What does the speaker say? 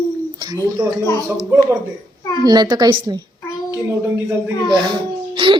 मुहूर्त असल्यावर सगळं करते. नाही तर काहीच नाही. की नौटंकी चालते की भयानक.